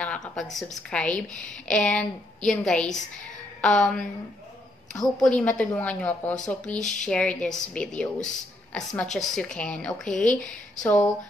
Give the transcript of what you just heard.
Nakakapag-subscribe. And yun guys, hopefully matulungan nyo ako. So please share these videos as much as you can, okay? So,